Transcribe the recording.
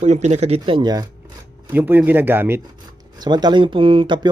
Po yung pinakagitna niya, yun po yung ginagamit. Samantala yung pong tapioca.